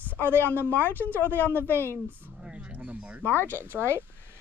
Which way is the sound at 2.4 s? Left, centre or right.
Centre.